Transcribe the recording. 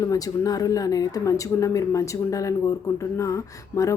మంచిగా ఉన్నారు? నేనైతే మంచిగున్నా, మీరు మంచిగా ఉండాలని కోరుకుంటున్నా. మరో.